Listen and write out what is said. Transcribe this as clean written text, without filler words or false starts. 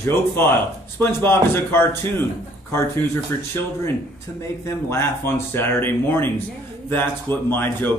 Joke file. SpongeBob is a cartoon. Cartoons are for children to make them laugh on Saturday mornings. That's what my joke.